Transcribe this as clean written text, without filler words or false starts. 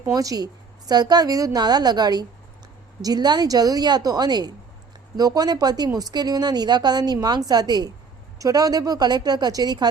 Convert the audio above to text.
પહોંચી સરકાર વિરુદ્ધ નારા લગાડી જિલ્લાની જરૂરિયાતો અને લોકોને પડતી મુશ્કેલીઓના નિરાકરણની માંગ સાથે છોટાઉદેપુર કલેક્ટર કચેરી ખાતે.